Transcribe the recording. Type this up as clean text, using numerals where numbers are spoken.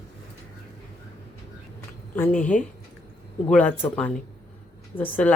आणि हे गुळाचं पाणी जसं.